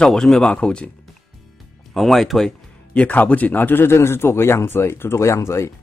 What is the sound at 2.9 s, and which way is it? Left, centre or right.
Speech, centre.